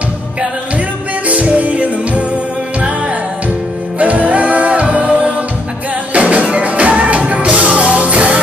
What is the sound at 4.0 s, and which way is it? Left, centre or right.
Music, right.